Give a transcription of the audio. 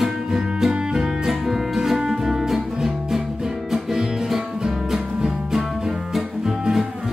(no speech)